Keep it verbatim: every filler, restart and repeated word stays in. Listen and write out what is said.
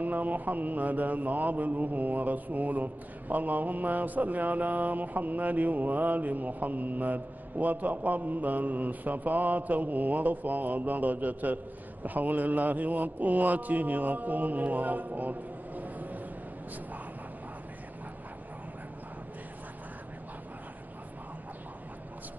محمدا عبده ورسوله. اللهم صل على محمد وآل محمد وتقبل شفاعته ورفع درجته بحول الله وقوته. وقوموا وأقول.